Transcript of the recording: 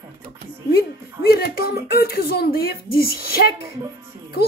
Wie reclame uitgezonden heeft, die is gek. Ik wil